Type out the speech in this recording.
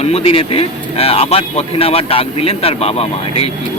জন্মদিনেতে আবার পথে নামার ডাক দিলেন তার বাবা মা, এটাই কি?